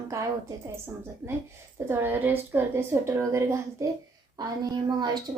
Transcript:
काय होते काय समजत नाही. तर थोडा वेळ रेस्ट करते, स्वेटर वगैरे घालते आणि मग आयुष्य.